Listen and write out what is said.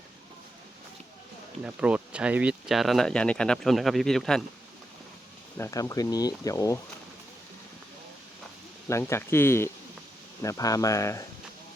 นะโปรดใช้วิจารณญาณในการรับชมนะครับพี่ๆทุกท่าน นะค่ำคืนนี้เดี๋ยว หลังจากที่ นะพามา